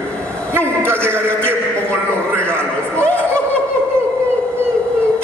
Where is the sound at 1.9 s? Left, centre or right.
Centre.